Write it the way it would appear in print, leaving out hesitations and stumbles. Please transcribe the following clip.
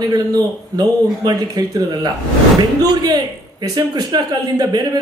ಭಾವನೆಗಳನ್ನು ನೋವು ಉಂಟು ಮಾಡ್ಲಿಕ್ಕೆ ಹೇಳ್ತಿರೋದಲ್ಲ. ಬೆಂಗಳೂರಿಗೆ SM Krishna ಕಾಲದಿಂದ ಬೇರೆ ಬೇರೆ.